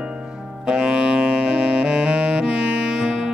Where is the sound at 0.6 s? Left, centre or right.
Right.